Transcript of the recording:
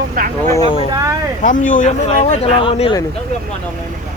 โอ้ ทำอยู่ยังไม่ลองว่าจะลองวันนี้เลยนี่ แล้วเอื้อมงอนออกเลย